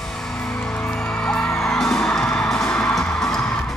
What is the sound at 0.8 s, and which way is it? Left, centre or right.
Music, centre.